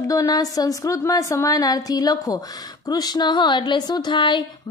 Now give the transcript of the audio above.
શબ્દોના સંસ્કૃતમાં સમાનાર્થી લખો. કૃષ્ણ એટલે શું થાય?